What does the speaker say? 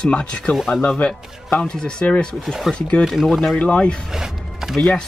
Magical, I love it. Bounties are Serious, which is pretty good in Ordinary Life. The Yes.